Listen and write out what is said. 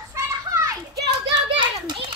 Try to hide. Go, go, get him.